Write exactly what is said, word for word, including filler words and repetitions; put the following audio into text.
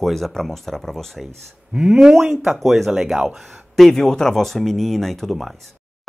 Coisa para mostrar para vocês. Muita coisa legal. Teve outra voz feminina e tudo mais.